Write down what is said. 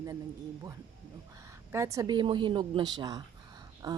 Ng ibon, no? Kahit sabihin mo hinog na siya,